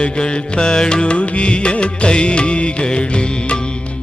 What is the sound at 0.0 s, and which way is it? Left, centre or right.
Music, left.